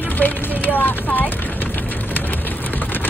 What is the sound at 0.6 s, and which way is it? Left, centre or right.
Vehicle, left.